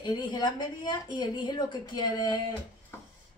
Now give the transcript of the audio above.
Elige las medidas y elige lo que quieres.